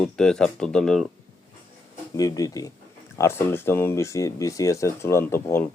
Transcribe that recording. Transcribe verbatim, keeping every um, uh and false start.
ছাত্রদলের বিবৃতি। আটচল্লিশতম বিসিএসের চূড়ান্ত ফল।